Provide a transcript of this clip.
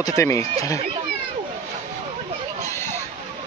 Potete mettere.